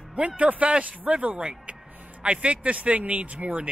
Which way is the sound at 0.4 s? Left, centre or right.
Right.